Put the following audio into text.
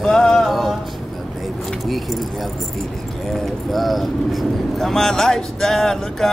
But baby, we can never be together. Got my lifestyle, look.